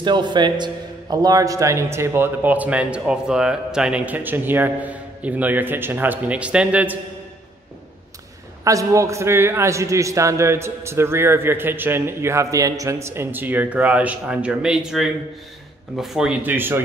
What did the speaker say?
Still fit a large dining table at the bottom end of the dining kitchen here, even though your kitchen has been extended. As we walk through, as you do standard, to the rear of your kitchen, you have the entrance into your garage and your maid's room. And before you do so,